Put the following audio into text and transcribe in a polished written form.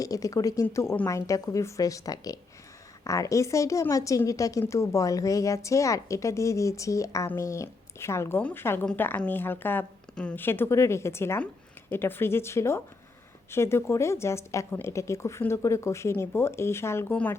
এতে করে কিন্তু ওর মাইন্ডটা খুবই ফ্রেশ থাকে। আর এই সাইডে আমার চিংড়িটা কিন্তু বয়েল হয়ে গেছে। আর এটা দিয়ে দিয়েছি আমি শালগম। শালগমটা আমি হালকা সেদ্ধ করে রেখেছিলাম, এটা ফ্রিজে ছিল। সেদ্ধ করে জাস্ট এখন এটাকে খুব সুন্দর করে কষিয়ে নিব। এই শালগম আর